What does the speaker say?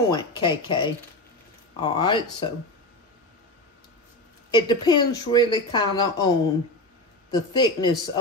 Point, KK. All right, so it depends really kind of on the thickness